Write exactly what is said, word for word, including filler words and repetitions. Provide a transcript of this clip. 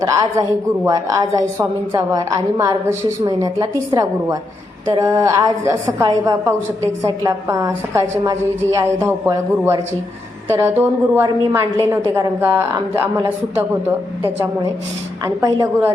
तर आज आहे गुरुवार, आज आहे स्वामींचा वार आणि मार्गशीर्ष महिन्यातला तिसरा गुरुवार. तर आज सकाळी बा पाहू शकते एक साईडला सकाळची माझी जी आहे धावपळ गुरुवारची. तर दोन गुरुवार मी मांडले नव्हते, कारण का आमचं आम्हाला सुतक होतं त्याच्यामुळे. आणि पहिल्या गुरुवार.